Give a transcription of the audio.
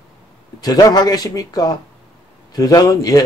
저장하겠습니까? 저장은 예.